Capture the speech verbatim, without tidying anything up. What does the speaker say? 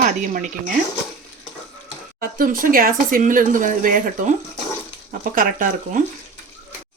அதிகம் பண்ணிக்கோங்க. பத்து நிமிஷம் கேஸை சிம்மிலிருந்து வேகட்டும், அப்போ கரெக்டாக இருக்கும்.